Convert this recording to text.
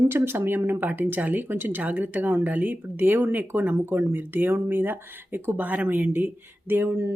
కొంచెం సంయమనం పాటించాలి, కొంచెం జాగ్రత్తగా ఉండాలి. ఇప్పుడు దేవుణ్ణి ఎక్కువ నమ్ముకోండి మీరు, దేవుని మీద ఎక్కువ భారం వేయండి. దేవుని.